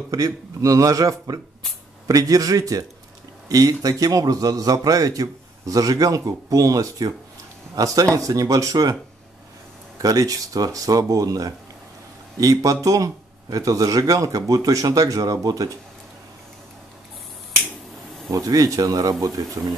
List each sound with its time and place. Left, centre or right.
0.1 s a man's voice: right
10.0 s a man's voice: right
18.3 s a man's voice: right